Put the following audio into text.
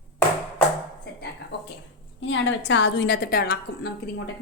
സെറ്റാക്കാം. ഓക്കെ, ഇനി അവിടെ വെച്ചാൽ അതും ഇതിന്റെ അകത്തിട്ട് ഇളക്കും. നമുക്കിതിങ്ങോട്ടേക്ക്.